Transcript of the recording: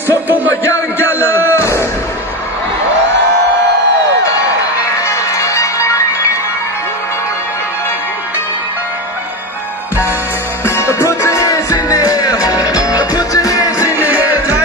One for my young gala. Put your hands in the air. Put your hands in the air.